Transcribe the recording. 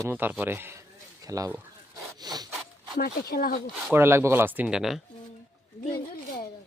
তারপরে খেলা হবো। মাঠে খেলা হবে। কটা লাগবে কলাস? তিনটা না?